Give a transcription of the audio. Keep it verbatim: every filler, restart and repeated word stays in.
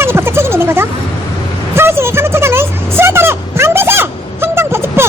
법적 책임이 있는 거죠. 서울시의 사무처장은 시월달에 반드시 행정 대집행.